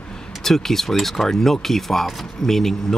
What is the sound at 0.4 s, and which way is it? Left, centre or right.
Speech, centre.